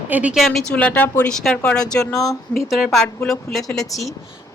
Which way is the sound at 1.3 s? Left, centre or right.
Centre.